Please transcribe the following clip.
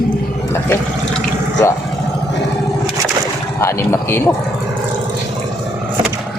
Laki. Bra. 6 na kilo.